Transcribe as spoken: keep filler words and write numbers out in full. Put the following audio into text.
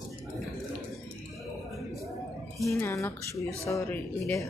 هنا نقش يصور الإله.